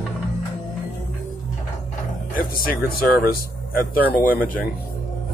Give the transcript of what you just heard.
If the Secret Service had thermal imaging,